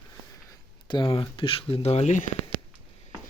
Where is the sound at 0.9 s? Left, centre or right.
Left.